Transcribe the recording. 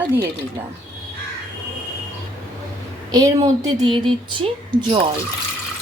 দিয়ে দিলাম। এর মধ্যে দিয়ে দিচ্ছি জল।